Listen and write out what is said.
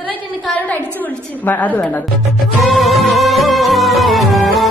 കാലോട് അടിച്ചു പൊളിച്ചു. അത് വേണ്ട.